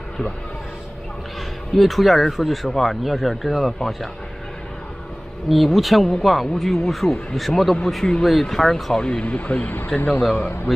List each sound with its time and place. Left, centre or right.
1.7 s speech: centre
5.5 s speech: centre
8.0 s a man's voice: centre
8.9 s a man's voice: centre
9.2 s a man's voice: left